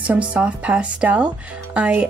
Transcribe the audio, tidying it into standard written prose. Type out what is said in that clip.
Some soft pastel. I